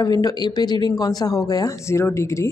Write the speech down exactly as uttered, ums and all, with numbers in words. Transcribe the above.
Window ए पे reading कौन सा हो गया, ज़ीरो डिग्री।